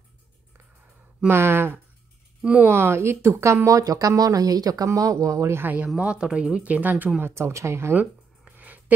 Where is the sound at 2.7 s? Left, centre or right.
Right.